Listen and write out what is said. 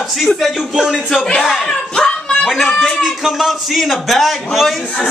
She said you born into a bag. When the baby come out, she in a bag, boy.